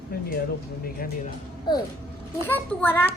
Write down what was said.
ไม่มีแล้วลูกมันมีแค่นี้ละ เออ มีแค่ตัวละ